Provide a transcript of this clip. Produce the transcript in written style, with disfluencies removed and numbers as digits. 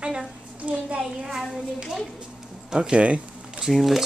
I know. Dream that you have a new baby. Okay. Dream that.